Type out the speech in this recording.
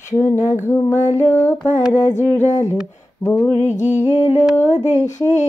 সোনা ঘুমালো পাড়া জুড়ালো, বর্গি এলো দেশে।